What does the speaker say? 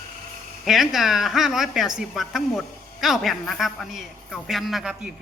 แผงกับ580 วัตต์ทั้งหมด 9 แผ่นนะครับ อันนี้9แผ่นนะครับที่